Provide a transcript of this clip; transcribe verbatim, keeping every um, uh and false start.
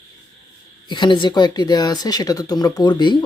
এখানে যে কয়েকটি দেওয়া আছে সেটা তো তোমরা পড়বেই।